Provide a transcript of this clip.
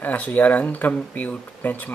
So yeah, run compute benchmark.